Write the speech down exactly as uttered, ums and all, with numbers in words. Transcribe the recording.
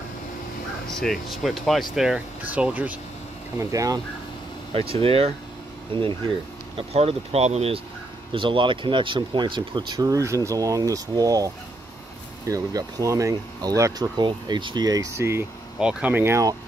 See, split twice there, the soldiers coming down right to there and then here. Now part of the problem is there's a lot of connection points and protrusions along this wall. You know, we've got plumbing, electrical, H V A C, all coming out.